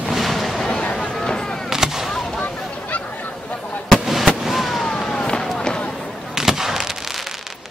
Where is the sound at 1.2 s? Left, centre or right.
Centre.